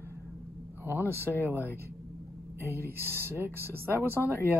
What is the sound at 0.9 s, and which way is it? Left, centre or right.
Speech, right.